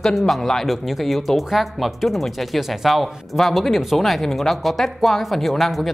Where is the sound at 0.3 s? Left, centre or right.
Centre.